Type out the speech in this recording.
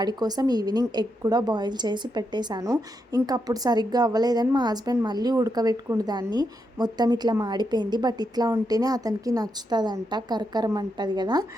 వాడి కోసం evening egg కూడా బాయిల్ చేసి పెట్టేశాను. ఇంకా అప్పుడు సరిగ్గా అవ్వలేదని మా హస్బెండ్ మళ్ళీ ఉడకబెట్టుకుని దాన్ని మొత్తం ఇట్లా మాడిపోయింది. బట్ ఇట్లా ఉంటేనే అతనికి నచ్చుతుందంట, కరకరమంటుంది కదా.